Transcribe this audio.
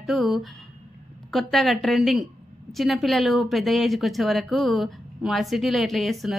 కొత్తగా ట్రెండింగ్ చిన్నపిల్లలు పెద్ద ఏజ్కి వచ్చే వరకు మా సిటీలో ఎట్లా చేస్తున్నారు.